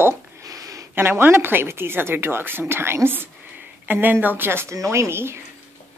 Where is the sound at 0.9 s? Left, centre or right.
Right.